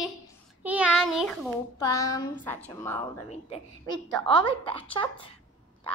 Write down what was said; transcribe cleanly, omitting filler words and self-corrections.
I ja njih lupam. Sad ćemo malo da vidite. Vidite, ovaj pečat.